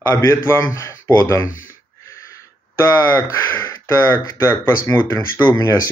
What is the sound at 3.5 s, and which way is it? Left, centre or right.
Speech, left.